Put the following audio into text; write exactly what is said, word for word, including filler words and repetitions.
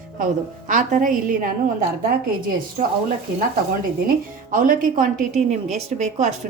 ಹೌದು, ಆ ಥರ ಇಲ್ಲಿ ನಾನು ಒಂದು ಅರ್ಧ ಕೆ ಜಿಯಷ್ಟು ಅವಲಕ್ಕಿನ ತಗೊಂಡಿದ್ದೀನಿ. ಅವಲಕ್ಕಿ ಕ್ವಾಂಟಿಟಿ ನಿಮ್ಗೆ ಎಷ್ಟು ಬೇಕೋ ಅಷ್ಟು.